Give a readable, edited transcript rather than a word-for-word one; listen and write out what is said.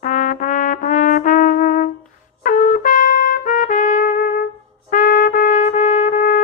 (no speech)